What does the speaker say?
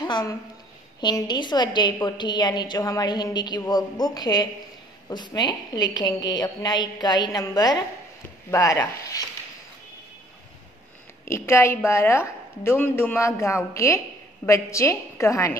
हम हिंदी स्वाध्याय पोथी यानी जो हमारी हिंदी की वर्कबुक है उसमें लिखेंगे अपना इकाई नंबर 12। इकाई 12, दुमदुमा गांव के बच्चे कहानी।